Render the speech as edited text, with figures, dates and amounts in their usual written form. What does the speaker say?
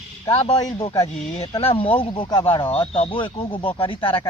का भइल बोका जी, इतना मौग बोका बाड़ तबो एको गो बकरी तारा।